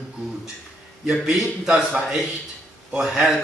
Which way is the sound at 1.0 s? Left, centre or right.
Centre.